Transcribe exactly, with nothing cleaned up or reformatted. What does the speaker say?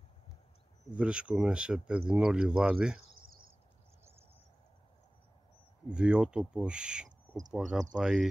Βρίσκομαι σε πεδινό λιβάδι, βιότοπος όπου αγαπάει.